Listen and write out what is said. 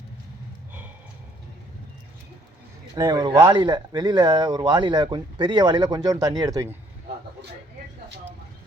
அண்ணே, ஒரு வாளியில் வெளியில் ஒரு வாளியில் கொஞ்சம் பெரிய வாளியில் கொஞ்சோண்டு தண்ணி எடுத்து வைங்க.